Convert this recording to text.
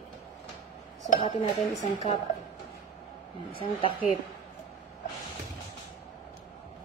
Sukatin natin isang cup. Isang takip.